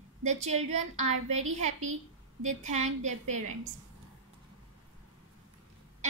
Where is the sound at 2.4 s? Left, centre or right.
Centre.